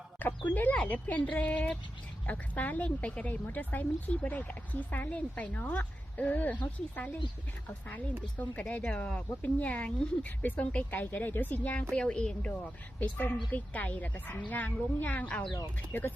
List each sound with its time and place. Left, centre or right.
0.2 s speech: left
11.9 s a woman's voice: centre
13.0 s speech: left
15.9 s speech: left